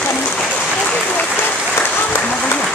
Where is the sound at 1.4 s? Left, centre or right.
Left.